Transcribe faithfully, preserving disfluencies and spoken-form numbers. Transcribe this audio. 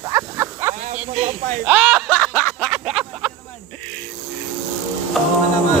Oh.